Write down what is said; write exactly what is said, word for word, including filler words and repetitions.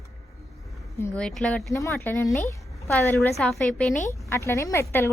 ఇంకో ఎట్లా కట్టినామో అట్లనే ఉన్నాయి. పాదాలు కూడా సాఫ్ అయిపోయినాయి, అట్లనే మెత్తలు.